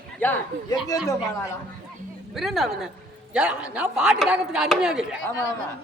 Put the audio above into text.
ஏன்? எங்க இருந்து பாடாலாம்? பின்ன என்ன? நான் பாட்டு கேட்கறதுக்கு அருமையா இருக்குது. ஆமா ஆமா.